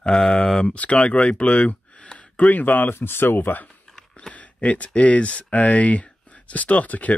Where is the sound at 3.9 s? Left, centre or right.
Centre.